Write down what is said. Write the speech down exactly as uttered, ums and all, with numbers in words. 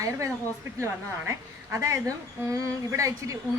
ആയുർവേദ ഹോസ്പിറ്റലിൽ വന്നതാണ്. അതായത് ഉം, ഇവിടെ ഇച്ചിരി.